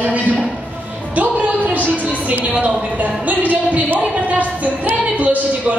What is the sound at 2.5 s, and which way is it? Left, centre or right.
A woman's voice, right.